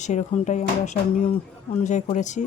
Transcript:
সেরকমটাই আমরা সব নিয়ম অনুযায়ী করেছি।